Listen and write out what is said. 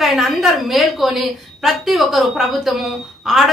అందరూ మేల్కొని ప్రతి ఒక్కరు ప్రభుత్వము.